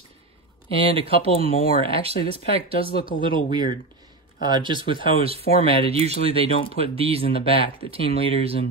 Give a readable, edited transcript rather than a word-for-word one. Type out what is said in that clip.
And a couple more. Actually, this pack does look a little weird, just with how it was formatted. Usually they don't put these in the back, the team leaders and